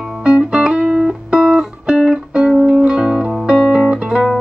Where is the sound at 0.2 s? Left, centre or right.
Centre.